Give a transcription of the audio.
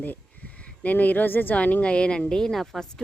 నేను ఈరోజే జాయినింగ్ అయ్యానండి. నా ఫస్ట్